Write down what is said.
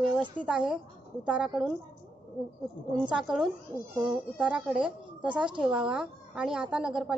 व्यवस्थित आहे, उताराकडून उंचाकडून उताराकडे तसाच ठेवावा. आणि आता नगरपालिका.